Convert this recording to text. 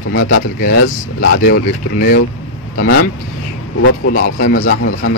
المية بتاعه الجهاز العادية والالكترونية، تمام. وبدخل على القائمة زي ما إحنا دخلنا.